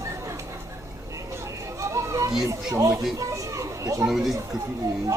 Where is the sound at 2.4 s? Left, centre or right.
Right.